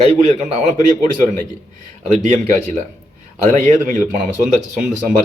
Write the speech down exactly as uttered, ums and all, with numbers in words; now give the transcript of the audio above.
கைகூலி இருக்கணும், அவன்லாம் பெரிய கோடீஸ்வரன் இன்னைக்கு. அது டிஎம்கே ஆட்சியில். அதெல்லாம் ஏது இவங்களுக்கு போனோம்? நம்ம சொந்த சொந்த சம்பாரிச்ச.